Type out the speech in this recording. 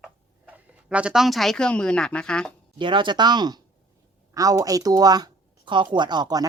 เราจะต้องใช้เครื่องมือหนักนะคะ เดี๋ยวเราจะต้อง เอาไอตัวคอขวดออกก่อนนะ